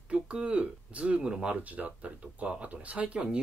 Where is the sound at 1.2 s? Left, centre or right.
Centre.